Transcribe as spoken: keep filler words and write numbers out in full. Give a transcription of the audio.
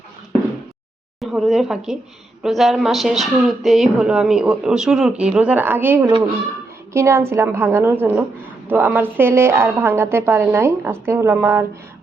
হলুদের ফাঁকি। রোজার মাসের শুরুতেই হলো আমি, শুরু কি রোজার আগেই হলো হলুদ কিনে আনছিলাম ভাঙানোর জন্য। তো আমার ছেলে আর ভাঙাতে পারে নাই। আজকে হলো আমার।